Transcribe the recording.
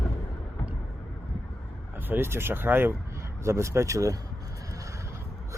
Аферистів, шахраїв забезпечили.